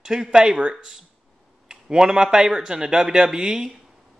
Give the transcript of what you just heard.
Two favorites. One of my favorites in the WWE.